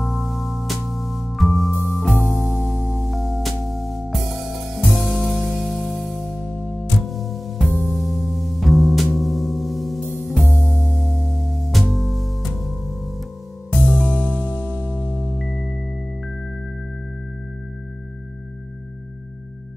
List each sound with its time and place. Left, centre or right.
0.0 s music: centre
6.5 s music: left
7.1 s music: centre
10.5 s music: left
10.8 s music: centre
13.7 s music: left